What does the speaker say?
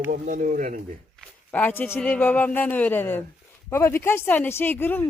Babamdan öğrenin bir. Bahçeciliği babamdan öğrenin. Baba birkaç tane şey kırılmış.